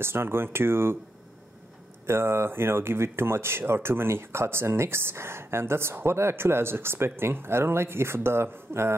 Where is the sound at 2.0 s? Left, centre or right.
Right.